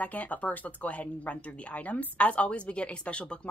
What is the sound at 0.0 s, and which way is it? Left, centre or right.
Speech, left.